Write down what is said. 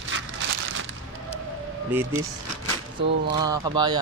Ladies. So mga kabayan,